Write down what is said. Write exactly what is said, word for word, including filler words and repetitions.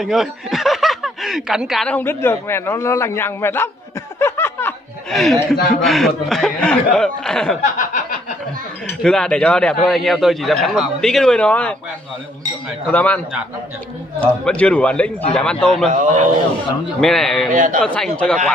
Anh ơi. Cắn cá nó không đứt được mẹ, nó nó lằng nhằng mệt lắm. Thực ra để cho nó đẹp thôi anh em, tôi chỉ dám cắn một tí cái đuôi nó. Không dám ăn. Vẫn chưa đủ bản lĩnh, chỉ dám ăn tôm thôi. Mấy này ớt xanh cho cả quả.